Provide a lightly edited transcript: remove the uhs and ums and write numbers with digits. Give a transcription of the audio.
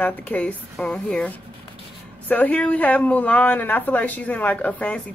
Not the case on here. So here we have Mulan, and I feel like she's in like a fancy